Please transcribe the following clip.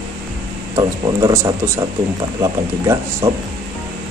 Transponder 11483 stop.